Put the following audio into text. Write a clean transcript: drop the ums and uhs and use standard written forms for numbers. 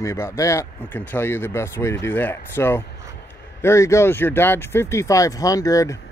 Me about that. I can tell you the best way to do that. So there you go, is your Dodge 5500.